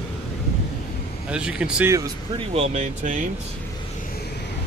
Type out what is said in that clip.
As you can see, it was pretty well maintained.